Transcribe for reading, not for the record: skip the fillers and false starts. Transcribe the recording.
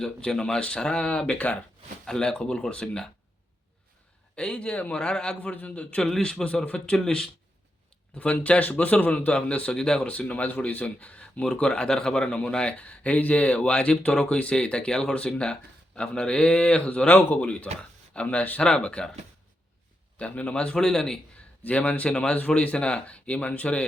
যে নমাজ সারা বেকার, আল্লায় কবুল করছইন না। এই যে মরার আগ পর্যন্ত 40 বছর, 45, 50 বছর পর্যন্ত আপনে সজিদা করছইন, নমাজ পড়ছইন, মূর্খর আধার খাবার নমুনায়, এই যে ওয়াজিব তরক অইছে, ইটা খেয়াল করছইন না, আপনার এক জরাও কবুল অইতো না, আপনার সারা বেকার। তে আপনে নমাজ পড়িলানি? যে মানষে নমাজ পড়িছে না, এই মানষরে